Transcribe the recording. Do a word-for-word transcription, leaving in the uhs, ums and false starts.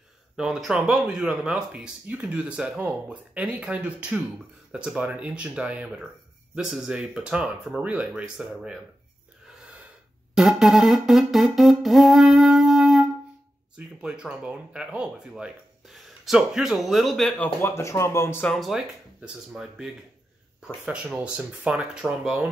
Now on the trombone, we do it on the mouthpiece. You can do this at home with any kind of tube that's about an inch in diameter. This is a baton from a relay race that I ran. So you can play trombone at home if you like. So here's a little bit of what the trombone sounds like. This is my big professional symphonic trombone.